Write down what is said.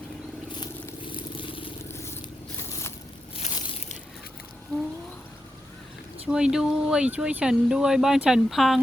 โอ้ ช่วยด้วย ช่วยฉันด้วย บ้านฉันพัง